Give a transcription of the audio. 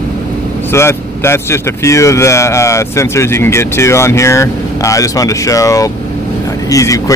So that's just a few of the sensors you can get to on here. I just wanted to show easy, quick.